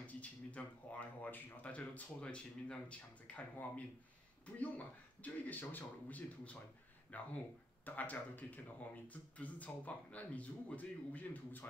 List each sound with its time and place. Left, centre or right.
0.0 s speech: left